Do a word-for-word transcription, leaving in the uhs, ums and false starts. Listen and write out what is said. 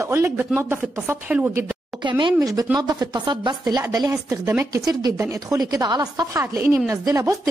أقول لك بتنظف الطاسات حلو جدا، وكمان مش بتنظف الطاسات بس، لا ده ليها استخدامات كتير جدا. ادخلي كده على الصفحة هتلاقيني منزله post.